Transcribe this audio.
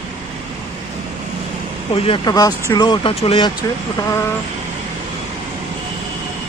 ওই যে একটা বাস ছিল, ওটা চলে যাচ্ছে, ওটা।